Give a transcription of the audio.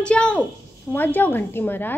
जाओ मत जाओ घंटी महाराज।